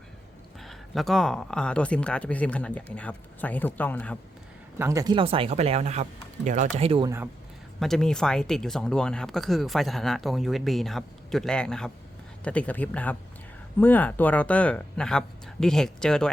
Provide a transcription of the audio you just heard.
แล้วก็ตัวซิมการ์ดจะเป็นซิมขนาดใหญ่นะครับ ใส่ให้ถูกต้องนะครับ หลังจากที่เราใส่เข้าไปแล้วนะครับ เดี๋ยวเราจะให้ดูนะครับ มันจะมีไฟติดอยู่ 2 ดวงนะครับ ก็คือไฟสถานะตรง USB นะครับ จุดแรกนะครับ จะติดกระพริบนะครับ เมื่อตัวเราเตอร์นะครับ detect เจอตัว